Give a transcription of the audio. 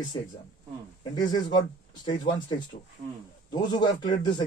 exam. NTSE has got stage 1, stage 2. Those who have cleared this